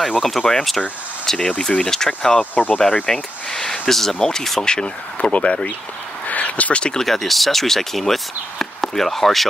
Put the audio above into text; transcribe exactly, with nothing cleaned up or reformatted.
Hi, welcome to Hamster. Today I'll be viewing this TrekPower portable battery bank. This is a multi-function portable battery. Let's first take a look at the accessories that came with. We got a hard shell.